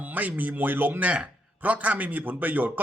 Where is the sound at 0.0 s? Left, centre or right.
Right.